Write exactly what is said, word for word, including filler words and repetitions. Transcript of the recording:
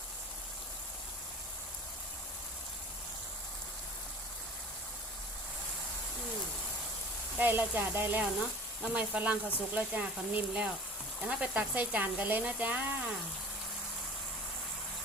อืม ได้แล้วจ้าได้แล้วเนาะหน่อไม้ฝรั่งเขาสุกแล้วจ้าเขานิ่มแล้วเดี๋ยวเราไปตักใส่จานกันเลยนะจ้า